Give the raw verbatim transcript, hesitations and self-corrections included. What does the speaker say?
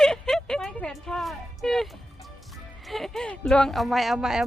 ไม้แขวนผ้า ล่วงเอาไม้เอาไม้เอา